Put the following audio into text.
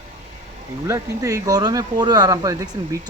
এগুলা কিন্তু এই গরমে পরেও আরাম পাবে। দেখছেন।